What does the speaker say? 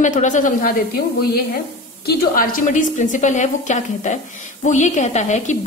मैं थोड़ा सा समझा देती हूँ। वो ये है कि जो आर्किमिडीज प्रिंसिपल है वो क्या कहता है, वो ये कहता है कि